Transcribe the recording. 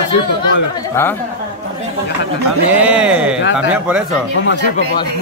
¿Ah? También, también por eso. ¿Cómo así, papá?